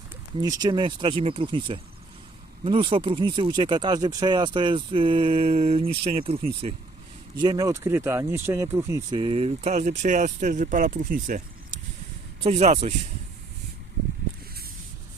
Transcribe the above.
Niszczymy, stracimy próchnicę. Mnóstwo próchnicy ucieka, każdy przejazd to jest niszczenie próchnicy. Ziemia odkryta, niszczenie próchnicy. Każdy przejazd też wypala próchnicę. Coś za coś.